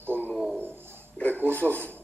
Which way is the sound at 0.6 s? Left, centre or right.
Right.